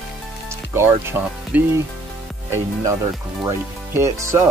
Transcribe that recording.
Garchomp V, another great hit. So